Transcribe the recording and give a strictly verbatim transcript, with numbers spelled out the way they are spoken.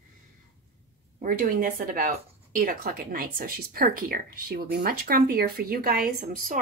We're doing this at about eight o'clock at night, so she's perkier. She will be much grumpier for you guys. I'm sorry.